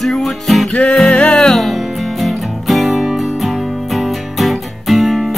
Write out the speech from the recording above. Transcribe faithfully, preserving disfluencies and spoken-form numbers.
Do what you can.